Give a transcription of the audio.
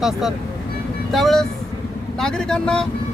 असतात, त्यावेळेस नागरिकांना.